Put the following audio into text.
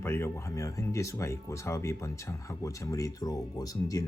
벌려고 하며 횡재수가 있고 사업이 번창하고 재물이 들어오고 승진.